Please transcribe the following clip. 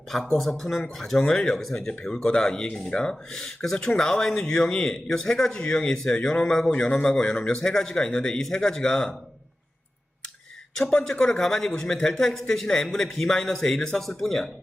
바꿔서 푸는 과정을 여기서 이제 배울 거다 이 얘기입니다. 그래서 총 나와 있는 유형이 요 세 가지 유형이 있어요. 요놈하고 요놈하고 요놈 요 세 가지가 있는데 이 세 가지가 첫 번째 거를 가만히 보시면 델타 x 대신에 n분의 b-a를 썼을 뿐이야.